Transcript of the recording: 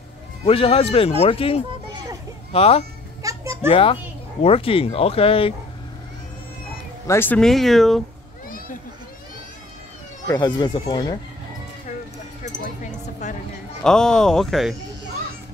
Where's your husband? Working? Huh? Yeah? Working. Okay. Nice to meet you. Her husband's a foreigner? Her boyfriend is a foreigner. Oh, okay.